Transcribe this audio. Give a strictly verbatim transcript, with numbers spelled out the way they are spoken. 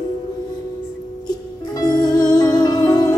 Ikaw.